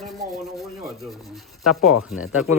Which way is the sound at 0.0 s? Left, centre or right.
Centre.